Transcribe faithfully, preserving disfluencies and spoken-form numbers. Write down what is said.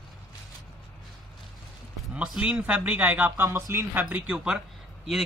Muslin fabric आएगा आपका, muslin fabric के ऊपर ये।